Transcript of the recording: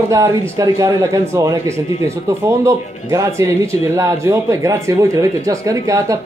Ricordarvi di scaricare la canzone che sentite in sottofondo, grazie agli amici dell'Ageop e grazie a voi che l'avete già scaricata.